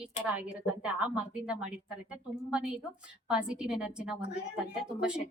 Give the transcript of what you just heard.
ಈ ತರ ಆಗಿರುತ್ತಂತೆ. ಆ ಮರದಿಂದ ಮಾಡಿರ್ತಾರಂತೆ. ತುಂಬಾನೇ ಇದು ಪಾಸಿಟಿವ್ ಎನರ್ಜಿನ ಹೊಂದಿರುತ್ತಂತೆ, ತುಂಬಾ.